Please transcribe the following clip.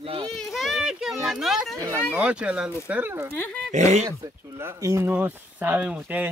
Sí, en la noche. En la noche, las luciérnagas. Ey, y no saben ustedes.